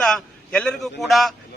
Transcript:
ಎಲ್ಲರಿಗೂ ಕೂಡ.